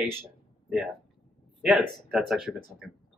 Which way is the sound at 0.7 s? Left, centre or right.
Centre.